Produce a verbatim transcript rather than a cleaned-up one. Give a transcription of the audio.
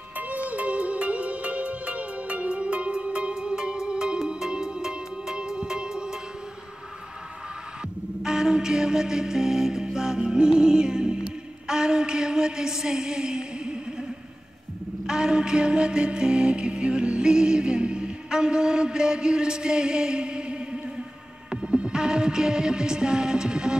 I don't care what they think about me, and I don't care what they say. I don't care what they think if you're leaving, I'm gonna beg you to stay. I don't care if they start to.